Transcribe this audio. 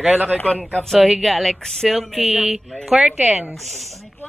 So he got like silky curtains.